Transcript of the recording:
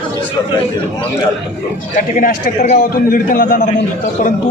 श्रद्धांजली म्हणून मी अर्पण करतो. त्या ठिकाणी 78 गावातून लीड त्यांना जाणार म्हणत होतं, परंतु.